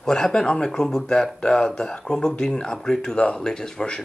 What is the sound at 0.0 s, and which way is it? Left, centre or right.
Speech, centre.